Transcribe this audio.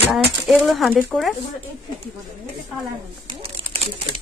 আর এগুলো 100 করে। এগুলো 850 করে, এটা কালার।